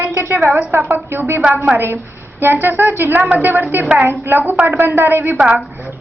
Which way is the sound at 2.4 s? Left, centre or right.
Right.